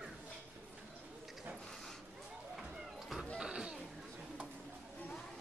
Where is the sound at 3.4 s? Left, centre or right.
Centre.